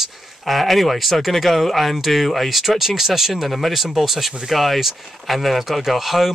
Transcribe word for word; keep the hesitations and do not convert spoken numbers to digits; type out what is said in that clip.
Uh, anyway, so I'm gonna go and do a stretching session, then a medicine ball session with the guys, and then I've got to go home.